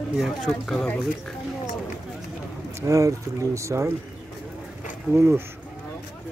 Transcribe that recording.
Yer çok kalabalık. Her türlü insan bulunur.